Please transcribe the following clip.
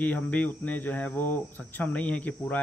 हम भी उतने जो है वो सक्षम नहीं है कि पूरा।